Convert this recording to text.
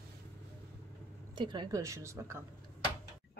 Tekrar görüşürüz bakalım.